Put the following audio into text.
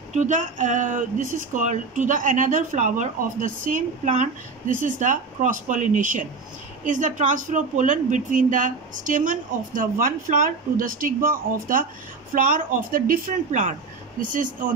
To the this is called to the another flower of the same plant. This is the cross pollination. Is the transfer of pollen between the stamen of the one flower to the stigma of the flower of the different plant. This is on.